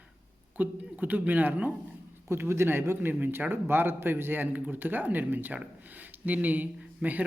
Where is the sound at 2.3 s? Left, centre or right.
Right.